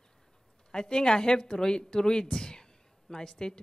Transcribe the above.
I think I have to read my statement.